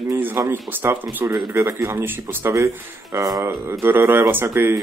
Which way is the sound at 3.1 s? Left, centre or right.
Right.